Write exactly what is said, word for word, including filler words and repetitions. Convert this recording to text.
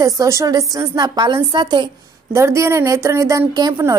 Social ડિસ્ટન્સના પાલન સાથે દર્દીઓને નેત્ર નિદાન કેમ્પનો.